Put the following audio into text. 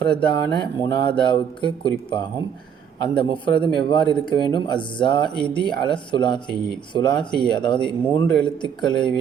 முஃப்ரதான முனாதாவுக்கு குறிப்பாகும். அந்த முஃப்ரதும் எவ்வாறு இருக்க வேண்டும்? அஸ்ஸாயிதி அல சுலாசி, சுலாசி அதாவது மூன்று எழுத்துக்களை.